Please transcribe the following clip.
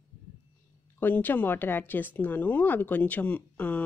కొంచెం water add చేస్తున్నాను. అవి కొంచెం